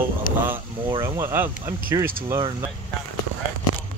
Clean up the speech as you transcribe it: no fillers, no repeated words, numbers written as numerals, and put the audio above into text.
A lot more. I'm curious to learn.